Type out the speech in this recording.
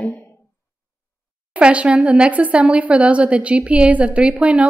Freshmen, the next assembly for those with the GPAs of 3.0